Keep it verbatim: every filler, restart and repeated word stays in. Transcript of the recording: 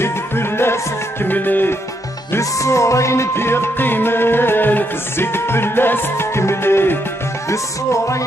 فلاس تكملي للصورة يندي قيمان تزيد فلاس تكملي للصورة.